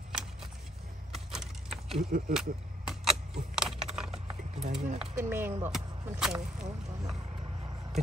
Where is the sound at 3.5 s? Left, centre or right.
Centre.